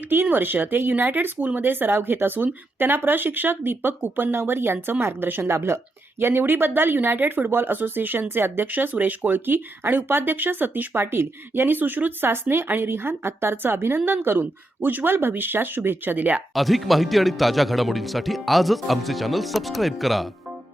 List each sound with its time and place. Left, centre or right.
0.3 s speech: right
8.7 s speech: right
10.9 s speech: right
12.3 s speech: right
12.6 s a woman's voice: right
16.1 s speech: right
16.6 s speech: centre